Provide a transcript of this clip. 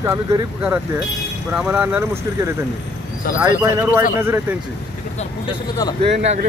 आम्ही गरीब घरातले आहे, पण आम्हाला आणायला मुश्किल केले त्यांनी. आई बहिणावर वाईट नजर आहे त्यांची. ते नागरिक.